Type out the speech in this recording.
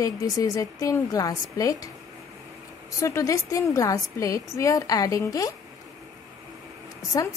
Take this is a thin glass plate. So to this thin glass plate we are adding some